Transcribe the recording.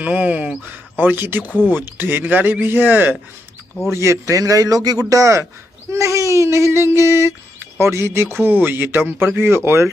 No. और ये देखो ट्रेन गाड़ी भी है। और ये ट्रेन गाड़ी लोगे गुड्डा? नहीं, नहीं लेंगे। और ये देखो ये डंपर भी ऑयल।